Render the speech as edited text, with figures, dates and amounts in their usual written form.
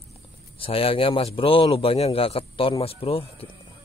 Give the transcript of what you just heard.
Sayangnya Mas Bro, lubangnya nggak keton Mas Bro.